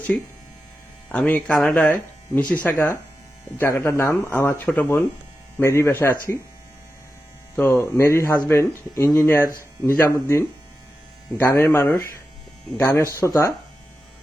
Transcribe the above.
আমি কানাডায় মিসিসাগা জায়গাটার নাম, আমার ছোট বোন মেরি বাসায় আছি। তো মেরির হাজবেন্ড ইঞ্জিনিয়ার নিজামুদ্দিন, গানের মানুষ, গানের শ্রোতা।